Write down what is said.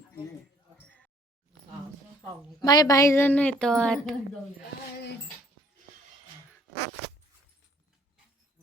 Bye bye zan nui tuat.